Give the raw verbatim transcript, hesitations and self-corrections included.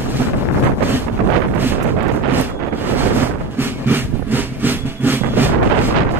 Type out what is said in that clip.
(no speech)